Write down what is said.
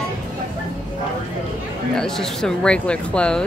That was just some regular clothes.